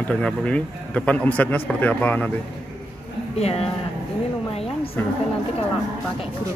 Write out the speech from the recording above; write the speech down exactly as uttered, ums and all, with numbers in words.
Adanya apa ini, depan omsetnya seperti apa nanti? Ya, ini lumayan. Semoga nanti kalau pakai.